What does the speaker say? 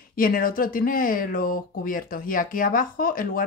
Y en el otro tiene los cubiertos. Y aquí abajo el lugar